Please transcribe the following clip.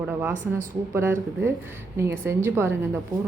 வாசனை சூப்பராக இருக்குது. நீங்கள் செஞ்சு பாருங்கள் இந்த பூரணம்.